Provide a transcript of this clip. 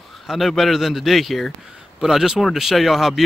I know better than to dig here, but I just wanted to show y'all how beautiful.